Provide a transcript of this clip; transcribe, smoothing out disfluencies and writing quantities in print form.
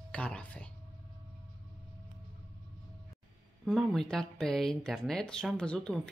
Carafe. M-am uitat pe internet și am văzut un